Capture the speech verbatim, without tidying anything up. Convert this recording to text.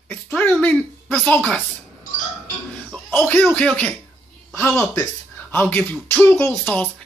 It's driving me berserkers. Okay, okay, okay. How about this? I'll give you two gold stars.